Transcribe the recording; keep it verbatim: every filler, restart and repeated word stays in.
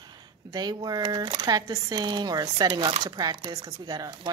They were practicing or setting up to practice because we got a one.